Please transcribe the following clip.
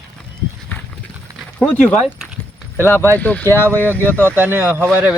શું થયું ભાઈ? એલા ભાઈ, તું ક્યાં વયો ગયો તો? તને સવારે.